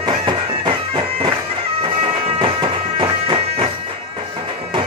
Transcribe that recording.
(no speech)